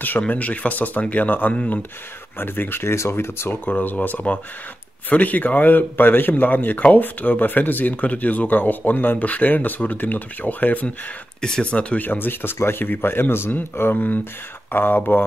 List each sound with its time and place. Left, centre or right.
0.3 s speech: left
1.5 s speech: left
2.3 s speech: left
2.8 s speech: left
3.6 s speech: left
7.9 s speech: left
11.6 s speech: left
12.0 s speech: left
13.9 s speech: left